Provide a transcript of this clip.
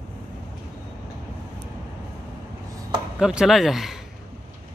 कब चला जाए?